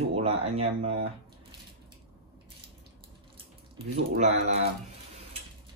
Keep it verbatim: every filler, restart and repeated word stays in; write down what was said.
Dụ là anh em, ví dụ là là.